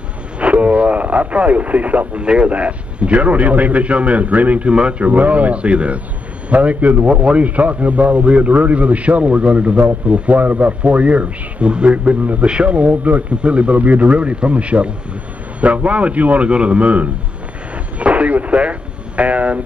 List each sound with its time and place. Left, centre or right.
0.4 s a man's voice: right
4.7 s speech: right
5.0 s a man's voice: right
13.4 s a man's voice: right